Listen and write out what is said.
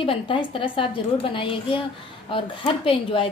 बनता है। इस तरह से आप ज़रूर बनाइएगा और घर पे एंजॉय।